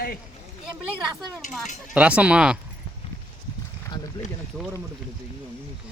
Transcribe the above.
என் பிள்ளைக்கு ரசம் வேணுமா? ரசமா? அந்த பிள்ளைக்கு எனக்கு சோறை மட்டும் கொடுத்து இங்கே ஒன்றுமே.